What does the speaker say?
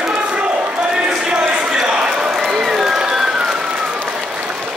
박수로 맞이해 주시기 바라겠습니다.